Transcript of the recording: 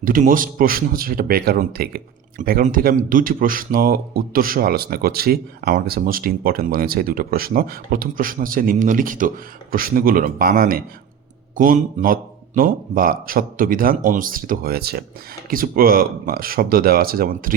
দুটি মোস্ট প্রশ্ন হচ্ছে সেটা ব্যাকরণ থেকে। ব্যাকরণ থেকে আমি দুটি প্রশ্ন উত্তরসহ আলোচনা করছি। আমার কাছে মোস্ট ইম্পর্টেন্ট মনে হচ্ছে এই দুটো প্রশ্ন। প্রথম প্রশ্ন হচ্ছে, নিম্নলিখিত প্রশ্নগুলোর বানানে কোন নত্ন বা সত্যবিধান অনুসৃত হয়েছে? কিছু শব্দ দেওয়া আছে, যেমন।